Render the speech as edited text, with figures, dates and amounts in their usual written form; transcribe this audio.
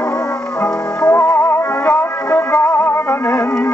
'Twas just a garden in.